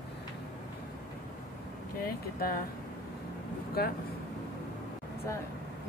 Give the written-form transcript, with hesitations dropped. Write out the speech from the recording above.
Oke, kita buka.